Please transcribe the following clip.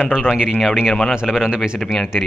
Controller வாங்கிருக்கீங்க அப்படிங்கிற மாதிரிலாம் சில பேர் வந்து பேசிட்டு இருப்பீங்க, எனக்கு தெரியும்.